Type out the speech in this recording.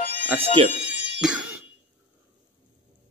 I skip.